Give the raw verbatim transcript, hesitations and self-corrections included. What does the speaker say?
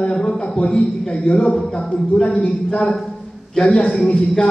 Derrota política, ideológica, cultural y militar que había significado.